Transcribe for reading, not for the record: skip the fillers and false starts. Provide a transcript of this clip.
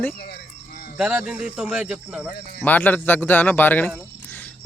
ధర దీన్ని 95 చెప్తున్నాను. మాట్లాడితే తగ్గుతా అన్న బార్గెనింగ్?